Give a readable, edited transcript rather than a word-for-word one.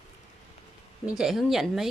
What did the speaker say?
Mình sẽ hướng dẫn mấy.